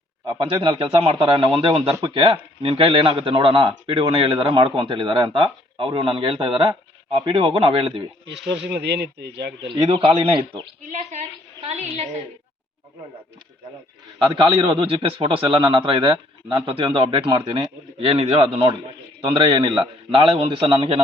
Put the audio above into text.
ಪಂಚಾಯತ್ನಲ್ಲಿ ಕೆಲಸ ಮಾಡ್ತಾರೆ ಅನ್ನೋ ಒಂದೇ ಒಂದು ದರ್ಪಕ್ಕೆ ನಿನ್ನ ಕೈಲಿ ಏನಾಗುತ್ತೆ ನೋಡೋಣ, PDOನೇ ಹೇಳಿದ್ದಾರೆ ಮಾಡ್ಕೊ ಅಂತ ಹೇಳಿದ್ದಾರೆ ಅಂತ ಅವರು ನನಗೆ ಹೇಳ್ತಾ ಇದ್ದಾರೆ. ಆ PDOಗೂ ನಾವು ಹೇಳಿದ್ದೀವಿ. ಇಷ್ಟು ವರ್ಷಗಳದ್ದು ಏನಿತ್ತು ಈ ಜಾಗದಲ್ಲಿ? ಇದು ಖಾಲಿನೇ ಇತ್ತು. ಇಲ್ಲ ಸರ್, ಖಾಲಿ ಇಲ್ಲ ಸರ್. ಅದು ಖಾಲಿ ಇರೋದು GPS photos ಎಲ್ಲ ನನ್ನ ಹತ್ರ ಇದೆ. ನಾನು ಪ್ರತಿಯೊಂದು ಅಪ್ಡೇಟ್ ಮಾಡ್ತೀನಿ. ಏನಿದೆಯೋ ಅದು ನೋಡಿ, ತೊಂದರೆ ಏನಿಲ್ಲ. ನಾಳೆ ಒಂದು ದಿವಸ ನನಗೆ.